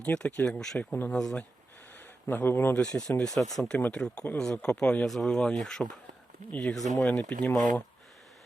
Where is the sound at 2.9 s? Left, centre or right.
Centre.